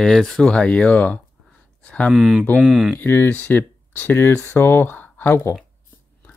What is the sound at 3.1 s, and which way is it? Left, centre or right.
Speech, left.